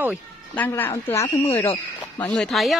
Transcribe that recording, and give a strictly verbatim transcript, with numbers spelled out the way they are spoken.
Rồi, đang ra lá thứ mười rồi. Mọi người thấy.